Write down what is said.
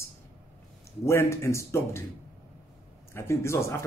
went and stopped him. I think this was after.